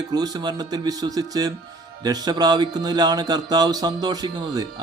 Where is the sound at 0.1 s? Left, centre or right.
Centre.